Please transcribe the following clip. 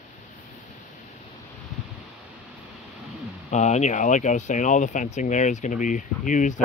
And yeah, like I was saying, all the fencing there is going to be used.